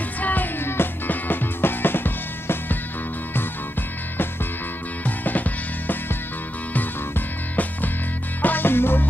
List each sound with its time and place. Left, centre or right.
0.2 s music: left
5.0 s music: left
6.7 s music: left